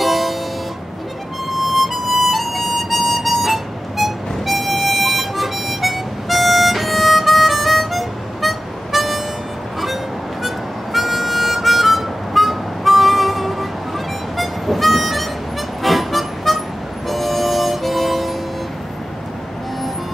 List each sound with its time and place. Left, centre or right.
0.0 s music: centre
1.5 s harmonica: centre
10.4 s harmonica: centre
15.8 s music: centre
17.1 s harmonica: centre